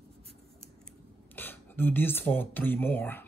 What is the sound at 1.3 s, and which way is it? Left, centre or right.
Speech, centre.